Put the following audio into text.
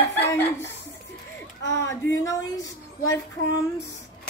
Friends, do you know these life crumbs?